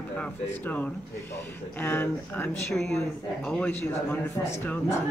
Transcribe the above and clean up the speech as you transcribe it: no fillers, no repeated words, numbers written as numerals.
Powerful stone, and I'm sure you always use wonderful stones.